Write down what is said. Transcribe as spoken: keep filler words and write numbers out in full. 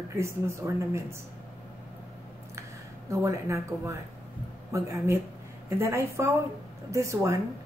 Christmas ornaments nga wala na ako ma- magamit. And then I found this one.